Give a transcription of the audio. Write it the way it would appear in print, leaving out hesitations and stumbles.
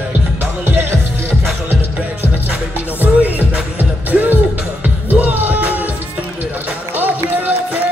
Yes. 3, 2, 1. Okay.